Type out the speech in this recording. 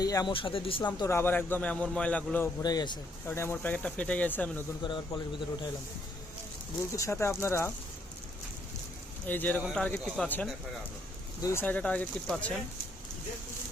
এই অ্যামোর সাথে দিছিলাম তো রাবার একদম অ্যামোর ময়লাগুলো ভরে গেছে, কারণ অ্যামোর প্যাকেটটা ফেটে গেছে। আমি নতুন করে আবার পলের ভিতরে উঠাইলাম। গুলতির সাথে আপনারা এই যে এরকম টার্গেট কিট পাচ্ছেন, দুই সাইডে টার্গেট কিট পাচ্ছেন।